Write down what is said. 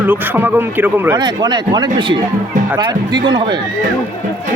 লোক সমাগম কিরকম রয়েছে? অনেক অনেক অনেক বেশি, প্রায় দ্বিগুণ হবে।